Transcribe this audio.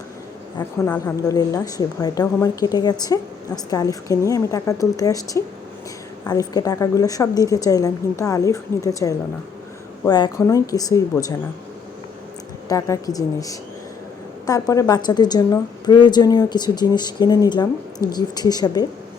এখন আলহামদুলিল্লাহ সে ভয়টাও আমার কেটে গেছে। আজকে আলিফকে নিয়ে আমি টাকা তুলতে আসছি। আলিফকে টাকাগুলো সব দিতে চাইলাম, কিন্তু আলিফ নিতে চাইলো না। ও এখনোই কিছুই বোঝে না টাকা কি জিনিস। তারপরে বাচ্চাদের জন্য প্রয়োজনীয় কিছু জিনিস কিনে নিলাম গিফট হিসাবে।